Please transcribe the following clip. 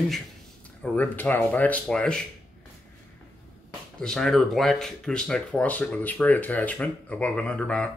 A rib tile backsplash, designer black gooseneck faucet with a spray attachment, above and undermount